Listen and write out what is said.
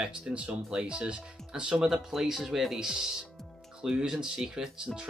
In some places, and some of the places where these clues and secrets and